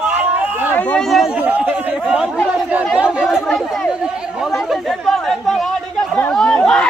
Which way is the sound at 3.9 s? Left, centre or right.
Centre.